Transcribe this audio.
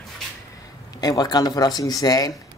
En wat kan de verrassing zijn?